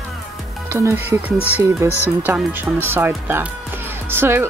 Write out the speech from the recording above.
Don't know if you can see there's some damage on the side there. So